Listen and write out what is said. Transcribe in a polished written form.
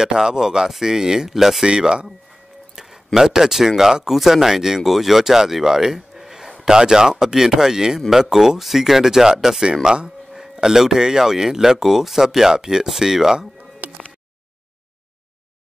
ရထားပေါ်ကဆင်းရင် လက်ဆေးပါ။ မတ်တပ်ခြင်းက ကူးစက်နိုင်ခြင်းကို လျော့ကျစေပါတယ်။ ဒါကြောင့် အပြင်ထွက်ရင် မတ်ကို စည်းကမ်းတကျတပ်ဆင်ပါ။ အလုပ်ထဲရောက်ရင် လက်ကိုဆပ်ပြာဖြင့်ဆေးပါ။